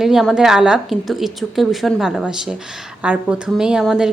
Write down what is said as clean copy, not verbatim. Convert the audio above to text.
আমাদের আলাপ, কিন্তু ইচ্ছুককে ভীষণ ভালোবাসে। আর প্রথমেই আমাদের।